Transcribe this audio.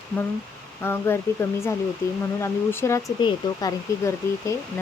म्हणून गर्दी कमी झाली होती. म्हणून आम्ही उशिराच इथे येतो, कारण की गर्दी इथे.